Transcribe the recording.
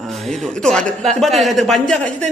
Itu kata, sebab tu dia kata panjang nak cerita.